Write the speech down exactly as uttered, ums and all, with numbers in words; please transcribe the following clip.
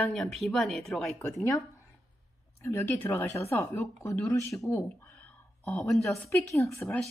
학년 B반에 들어가 있거든요. 그럼 여기에 들어가셔서 요거 누르시고 어, 먼저 speaking 학습을 하시.